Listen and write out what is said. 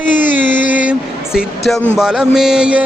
சிற்றம்பலமேய.